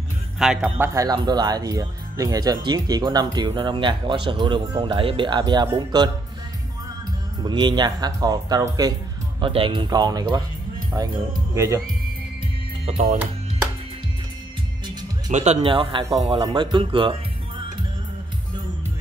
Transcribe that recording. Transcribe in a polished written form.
Hai cặp bass 25 đổ lại thì liên hệ cho em Chiến chỉ có 5.500.000 các bác sở hữu được một con đẩy ABA 4 kênh. Mình nghe nha, hát hò karaoke, nó chạy nguồn tròn này các bác. Đấy, nguồn ghê chưa, to to nha, mới tinh nha, hai con gọi là mới cứng cửa.